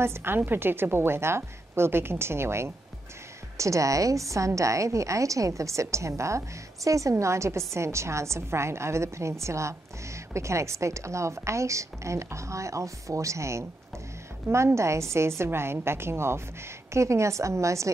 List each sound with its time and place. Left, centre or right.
0.0 s a woman's voice: right